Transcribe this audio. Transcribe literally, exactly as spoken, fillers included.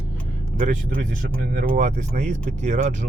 До речі, друзі, щоб не нервуватись на іспиті, раджу.